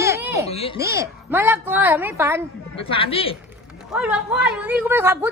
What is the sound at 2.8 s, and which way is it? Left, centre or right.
Speech, left.